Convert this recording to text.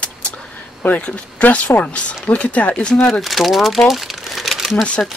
Dress forms. Look at that. Isn't that adorable? I'm going to set